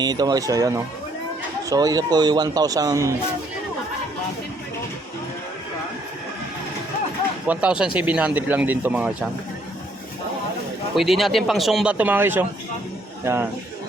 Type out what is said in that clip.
Ito mga guys, ayan, oh. So ito po yung 1,000 1,700 lang din to mga guys. Pwede natin pang sumba to mga guys, oh. Yan.